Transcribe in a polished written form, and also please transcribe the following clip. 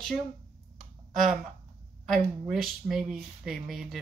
I wish maybe they made it.